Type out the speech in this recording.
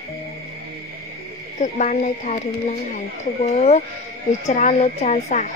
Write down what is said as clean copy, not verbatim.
គឺបានន័យថារឿងហ្នឹងហែងធ្វើវាច្រើនលោតច្រើនសា។